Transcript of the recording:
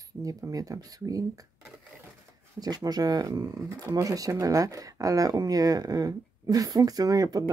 Nie pamiętam, Swing. Chociaż może się mylę, ale u mnie funkcjonuje pod